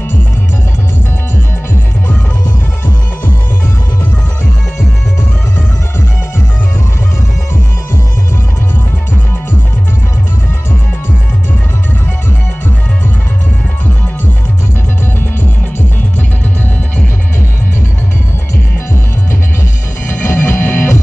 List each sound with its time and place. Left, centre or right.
20.1 s music: left